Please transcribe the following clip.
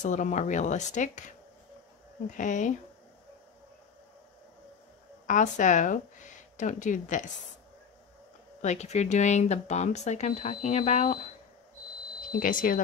A little more realistic. Okay. Also, don't do this. Like if you're doing the bumps like I'm talking about, can you guys hear the